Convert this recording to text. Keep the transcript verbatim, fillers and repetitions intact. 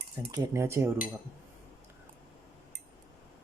สังเกตเนื้อเจลดูครับ